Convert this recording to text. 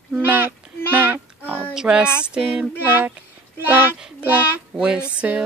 Mac, Mac, all dressed in black, black, black, whistle.